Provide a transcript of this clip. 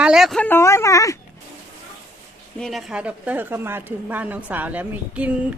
มาแล้วคนน้อยมา นี่นะคะด็อกเตอร์ก็มาถึงบ้านน้องสาวแล้วมีกิน